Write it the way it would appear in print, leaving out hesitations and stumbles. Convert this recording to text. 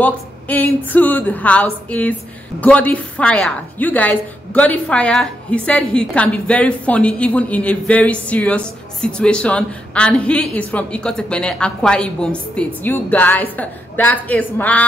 Walked into the house is Godifier. You guys, Godifier, he said he can be very funny even in a very serious situation, and he is from Ikot Ekpene, Akwa Ibom State. You guys, that is my